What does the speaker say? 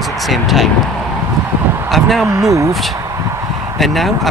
At the same time. I've now moved and now I'm